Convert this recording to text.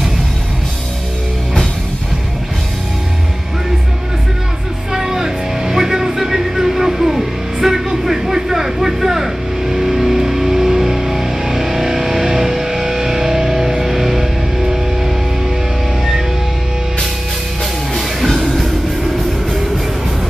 První skladba nese název Silence. Pojďte, rozeběhněte to trochu. Circle Pit, pojďte, pojďte.